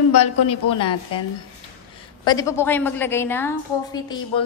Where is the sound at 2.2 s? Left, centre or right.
Centre.